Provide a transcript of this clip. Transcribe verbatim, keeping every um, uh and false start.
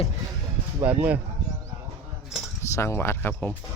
บาดมือ สร้างวาดครับผม